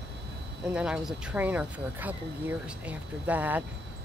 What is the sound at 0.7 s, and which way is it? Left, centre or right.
Speech, centre.